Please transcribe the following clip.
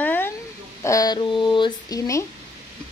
Terus ini.